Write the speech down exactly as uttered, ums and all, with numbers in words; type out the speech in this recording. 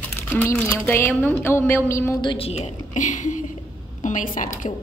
Um miminho. Ganhei o meu, o meu mimo do dia. Mamãe sabe que eu